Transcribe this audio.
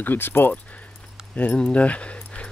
A good spot, and.